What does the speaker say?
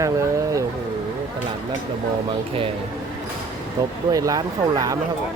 ากเลย โอ้โห ตลาดนัดเดอะมอลล์บางแค ตบด้วยร้านข้าวหลามนะครับ